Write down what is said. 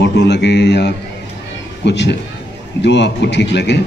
Photo लगे या कुछ जो आपको ठीक लगे।